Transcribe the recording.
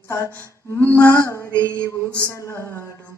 மாறி ஊசலாடும்.